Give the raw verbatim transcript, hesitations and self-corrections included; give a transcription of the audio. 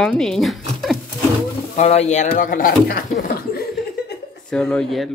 Niño. Solo hielo lo que lo Solo hielo.